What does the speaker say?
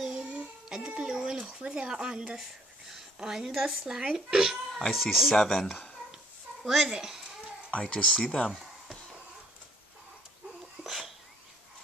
And the blue one over there on this line. I see 7. Where is it? I just see them.